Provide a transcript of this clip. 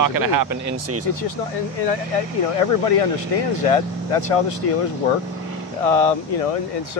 Not going to happen in season. It's just not, and everybody understands that. That's how the Steelers work, and so.